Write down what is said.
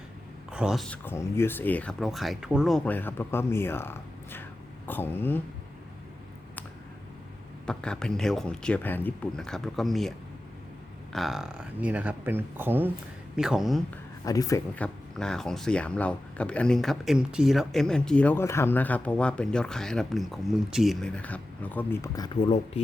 Cross ของ USA ครับ เราขายทั่วโลกเลยครับ แล้วก็มี ของ ปากกา Pentel ของ Japan ญี่ปุ่นนะครับ แล้วก็มี นี่นะครับเป็นของมีของ Artifact นะครับนาของสยามเรากับอีกอันนึงครับ MG แล้ว MNG เราก็ทำนะครับ เพราะว่าเป็นยอดขายอันดับหนึ่งของเมืองจีนเลยนะครับ แล้วก็มีปากกาทั่วโลกที่